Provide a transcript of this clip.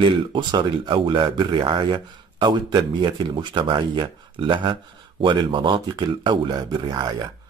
للأسر الأولى بالرعاية أو التنمية المجتمعية لها وللمناطق الأولى بالرعاية.